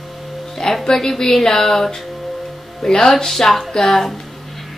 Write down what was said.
So everybody reload. Reload shotgun.